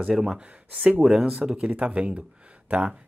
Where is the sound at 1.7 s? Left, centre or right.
Right.